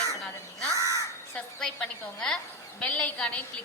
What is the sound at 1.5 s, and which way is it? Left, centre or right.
A woman's voice, centre.